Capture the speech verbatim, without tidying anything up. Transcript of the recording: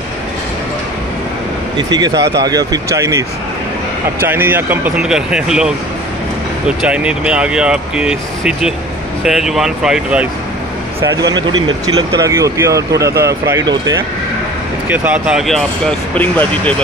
इसी के साथ आ गया फिर चाइनीज़। अब चाइनीज़ यहाँ कम पसंद कर रहे हैं लोग, तो चाइनीज़ में आ गया आपकी सिज Schezwan fried rice. Schezwan में थोड़ी मिर्ची अलग तरह की होती है और थोड़ा सा फ्राइड होते हैं। इसके साथ आ गया आपका स्प्रिंग वेजिटेबल।